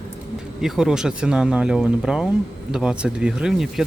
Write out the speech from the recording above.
І хороша ціна на Löwenbräu 22 гривні.